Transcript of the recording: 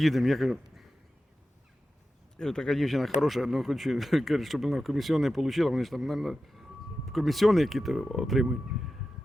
Їдемо, я кажу, така дівчина хороша, ну хочу, каже, щоб вона комісіонне отримала, вони ж там, наверно, комісіони які то отримують.